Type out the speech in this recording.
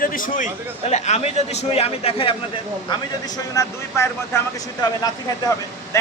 যদি শুই, তাহলে আমি যদি শুই, আমি দেখাই আপনাদের, আমি যদি শুই ওনার দুই পায়ের মধ্যে আমাকে শুতে হবে, লাথি খাইতে হবে।